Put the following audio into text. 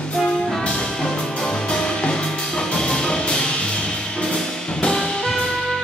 (no speech)